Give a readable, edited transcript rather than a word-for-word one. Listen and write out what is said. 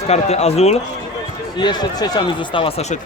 Karty Azul. I jeszcze trzecia mi została saszetka.